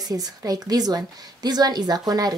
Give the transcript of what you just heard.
Like this one. This one is a corner.